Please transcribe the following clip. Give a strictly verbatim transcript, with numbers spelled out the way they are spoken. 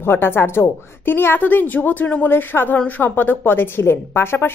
ভট্টাচার্য। তিনি এতদিন যুব তৃণমূলের সাধারণ সম্পাদক পদে ছিলেন। পাশাপাশি।